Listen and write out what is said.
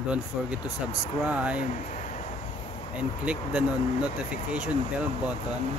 Don't forget to subscribe and click the notification bell button.